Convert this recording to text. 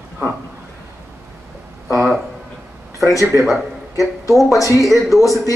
હા, friendship day પર, કે તો પછી એ દોસ્તી.